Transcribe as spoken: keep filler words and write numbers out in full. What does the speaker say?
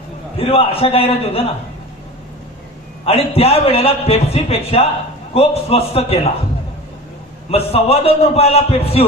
हिरवा, अशा जाहिराती होत्या ना. आणि त्या वेळेला पेप्सीपेक्षा कोक स्वस्त केला. मग सव्वा दोन रुपयाला पेप्सी.